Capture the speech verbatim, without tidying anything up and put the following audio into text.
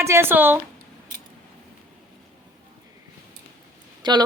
কাছে এসো, চলো।